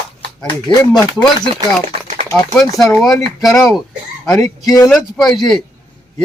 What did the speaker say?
आणि हे महत्वाचं काम आपण सर्वांनी करावं आणि केलंच पाहिजे.